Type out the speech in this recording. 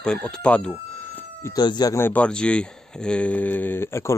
Powiem, odpadu. I to jest jak najbardziej ekologiczne.